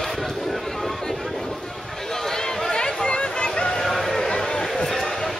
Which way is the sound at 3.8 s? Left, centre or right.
Centre.